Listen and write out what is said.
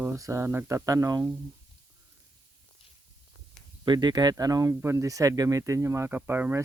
Sa nagtatanong, pwede kahit anong fungicide gamitin nyo mga ka-farmers.